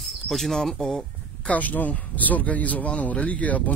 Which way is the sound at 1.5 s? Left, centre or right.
Left.